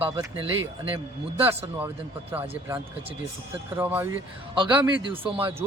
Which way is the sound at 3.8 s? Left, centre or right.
Centre.